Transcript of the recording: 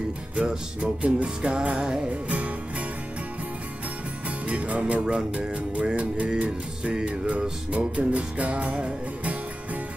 The smoke in the sky. He'd come a-running when he'd see the smoke in the sky.